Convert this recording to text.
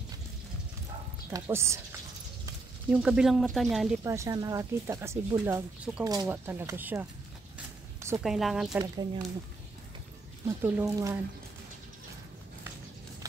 Tapos, yung kabilang mata niya, hindi pa siya nakakita kasi bulag. So, kawawa talaga siya. So, kailangan talaga niyang matulungan.